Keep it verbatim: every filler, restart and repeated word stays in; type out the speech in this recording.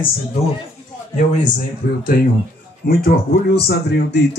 Vencedor, e é um exemplo, eu tenho muito orgulho, Sandrinho, de